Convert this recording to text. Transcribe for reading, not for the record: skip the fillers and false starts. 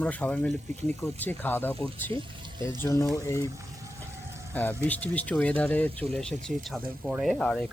আমরা সবাই মিলে পিকনিক করছি, খাওয়া দাওয়া করছি। এর জন্য এই বৃষ্টি বৃষ্টি ওয়েদারে চলে এসেছি ছাদের পরে। আর।